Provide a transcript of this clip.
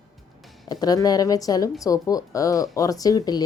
എത്ര നേരം വെച്ചാലും സോപ്പ് ഉറച്ച് കിട്ടില്ല.